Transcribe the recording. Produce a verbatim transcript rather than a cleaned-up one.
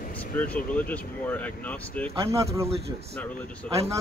Spiritual, religious, or more agnostic? I'm not religious. Not religious at all. I'm not.